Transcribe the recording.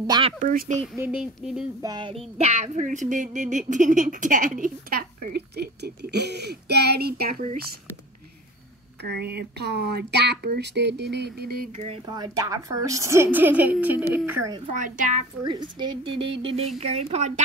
Diapers, do do do do do, daddy diapers, do do do do do, daddy diapers, do do do, daddy diapers. Grandpa diapers, do do do do do, grandpa diapers, do do do do do, grandpa diapers, do do do do do, grandpa.